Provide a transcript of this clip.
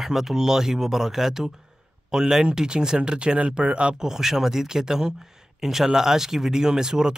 रहमतुल्लाहि व बरकातुहू। Online teaching centre channel पर आपको खुशामदीद कहता हूँ। इंशाअल्लाह आज की वीडियो में सूरत।